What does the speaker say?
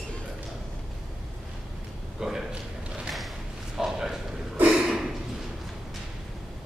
At that time. Go ahead, Mr. Campbell. Apologize for the interruption.